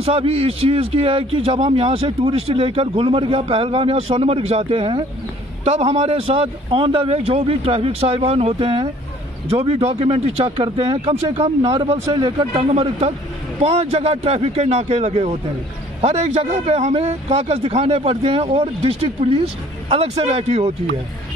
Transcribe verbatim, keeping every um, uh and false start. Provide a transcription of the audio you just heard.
भी इस चीज़ की है कि जब हम यहाँ से टूरिस्ट लेकर गुलमर्ग या पहलगाम या सोनमर्ग जाते हैं, तब हमारे साथ on the way जो भी ट्रैफिक साहिबान होते हैं, जो भी डॉक्यूमेंट चेक करते हैं, कम से कम नारबल से लेकर टंगमर्ग तक पांच जगह ट्रैफिक के नाके लगे होते हैं। हर एक जगह पे हमें कागज़ दिखाने पड़ते हैं और डिस्ट्रिक्ट पुलिस अलग से बैठी होती है।